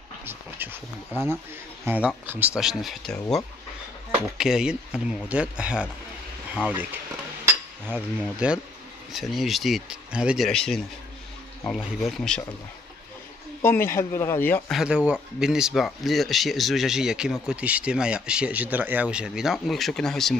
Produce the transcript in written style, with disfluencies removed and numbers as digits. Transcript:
تشوفوا معنا هذا 15,000 حتى هو. وكاين الموديل هذا، هاوليك هذا الموديل ثاني جديد، هذا يدير 20,000. الله يبارك ما شاء الله. أمي الحبيبة الغالية، هذا هو بالنسبة للأشياء الزجاجية كما كنت شتي معايا، أشياء جد رائعة وجميلة. نقول لك شكرا حسن.